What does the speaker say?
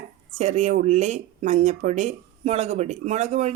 ചെറിയ ഉള്ളി, മഞ്ഞൾപ്പൊടി, മുളക് പൊടി.